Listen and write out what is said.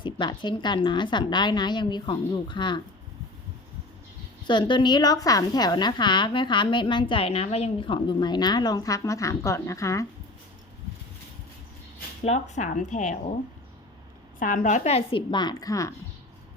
10 บาทเช่นกันนะ สั่งได้นะยังมีของอยู่ค่ะ ส่วนตัวนี้ล็อก3แถวนะคะแม่ค้าไม่มั่นใจนะว่ายังมีของอยู่ไหมนะ ลองทักมาถามก่อนนะคะ ล็อก3แถว 380 บาทค่ะ